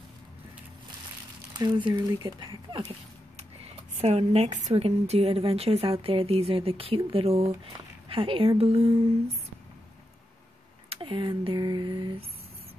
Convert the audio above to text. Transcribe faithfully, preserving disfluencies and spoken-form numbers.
That was a really good pack. Okay. So next we're gonna do Adventures Out There. These are the cute little hot air balloons. And there's